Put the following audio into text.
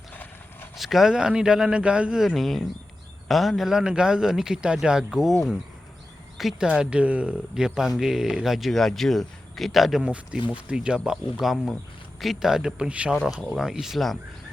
Sekarang ni dalam negara ni, dalam negara ni kita ada agung. Kita ada dia panggil raja-raja. Kita ada mufti-mufti jabat agama. Kita ada pensyarah orang Islam.